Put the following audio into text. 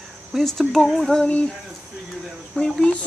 Where's the bone, honey? Where is